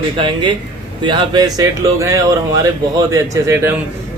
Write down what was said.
दिखाएंगे। तो यहाँ पे सेठ लोग हैं और हमारे बहुत ही अच्छे सेठ हैं। हम।